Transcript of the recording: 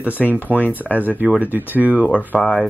The same points as if you were to do 2 or 5.